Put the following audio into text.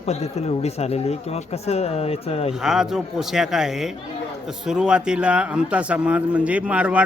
पद्धतीने रूढीस आलेली आहे किंवा कसं याचं हे? हा जो पोशाख आहे, तर सुरुवातीला आमचा समाज म्हणजे मारवाड.